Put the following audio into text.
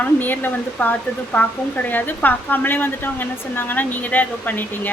நேரில் வந்து பார்த்ததும் பார்க்கவும் கிடையாது. பார்க்காமலே வந்துட்டு அவங்க என்ன சொன்னாங்கன்னா, நீங்கள் தான் ஏதோ பண்ணிட்டீங்க.